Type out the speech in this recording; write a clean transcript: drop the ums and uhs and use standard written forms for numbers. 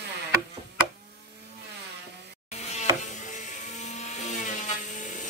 (no speech)